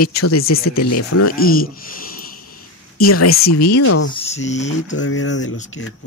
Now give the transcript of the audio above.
Hecho desde este teléfono y recibido. Sí, todavía era de los que.